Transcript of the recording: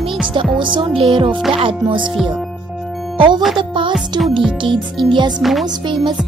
Damage the ozone layer of the atmosphere. Over the past 2 decades, India's most famous